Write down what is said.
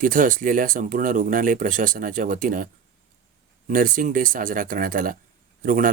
तिथं असलेल्या संपूर्ण रुग्णालय प्रशासनाच्या वतीनं नर्सिंग डे साजरा करण्यात आला. रुग्णालय.